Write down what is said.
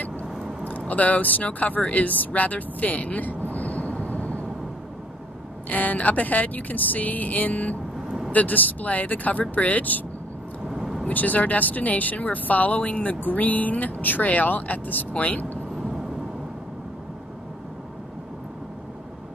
Although snow cover is rather thin. And up ahead you can see in the display the covered bridge, which is our destination. We're following the green trail at this point.